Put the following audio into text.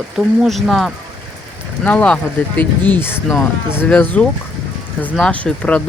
То можна налагодити дійсно зв'язок з нашою.